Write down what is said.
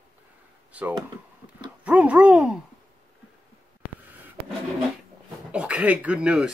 So, vroom vroom! Okay, good news.